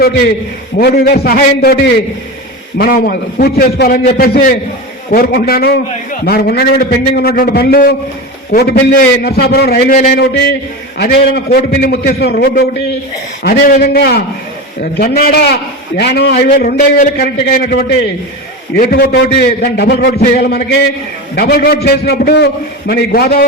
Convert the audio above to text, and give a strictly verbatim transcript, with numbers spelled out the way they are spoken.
తోటి మోడీ గారి సహాయంతో మనం పూర్తి చేసుకోవాలని చెప్పేసి కోరుకుంటున్నాను. మనకు ఉన్నటువంటి పెండింగ్ ఉన్నటువంటి పనులు కోటిపల్లి నర్సాపురం రైల్వే లైన్ ఒకటి, అదేవిధంగా కోటిపల్లి ముక్తేశ్వరం రోడ్డు ఒకటి, అదేవిధంగా జొన్నాడ యానం హైవే రెండు హైవేలు కనెక్ట్ అయినటువంటి ఏటుగొట్టు ఒకటి, దాన్ని డబుల్ రోడ్ చేయాలి. మనకి డబుల్ రోడ్ చేసినప్పుడు మన ఈ గోదావరి.